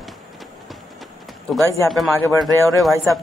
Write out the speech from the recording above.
तो गाइस यहाँ पे हम आगे बढ़ रहे हैं और भाई साहब।